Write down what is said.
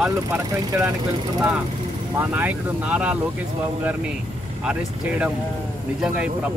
వాళ్ళు పలకరించడానికి వెళ్తున్న మా నాయకుడు నారా లోకేష్ బాబు గారిని అరెస్ట్ చేయడం నిజంగా ఈ